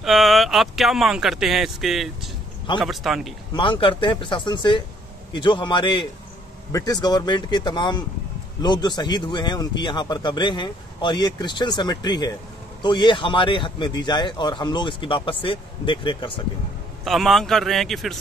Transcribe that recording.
आप क्या मांग करते हैं इसके हम कब्रिस्तान की? मांग करते हैं प्रशासन से कि जो हमारे ब्रिटिश गवर्नमेंट के तमाम लोग जो शहीद हुए हैं उनकी यहाँ पर कब्रें हैं और ये क्रिश्चियन सेमेट्री है, तो ये हमारे हक में दी जाए और हम लोग इसकी वापस से देखरेख कर सकें। तो आप मांग कर रहे हैं कि फिर।